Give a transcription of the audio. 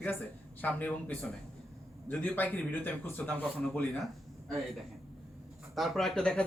ঠিক আছে, সামনে এবং পিছনে। যদিও পাইকারি ভিডিওতে আমি খুচরো দাম কখনো বলি না। এই দেখেন, তারপর একটা দেখা।